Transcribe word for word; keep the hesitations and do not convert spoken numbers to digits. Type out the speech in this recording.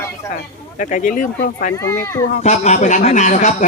ค่ะ แล้วก็อย่าลืมความฝันของแม่ครู่เฮา ครับอ่าไปดันข้างหน้าแล้วครับ